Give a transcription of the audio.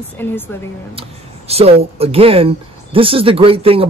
In his living room. So again, this is the great thing.